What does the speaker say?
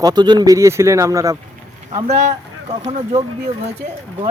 কতজন বেরিয়েছিলেন আপনারা? আমরা কখনো যোগ বিয়োগ হয়েছে। গড়।